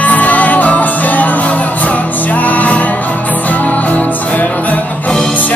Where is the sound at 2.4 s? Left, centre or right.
Left.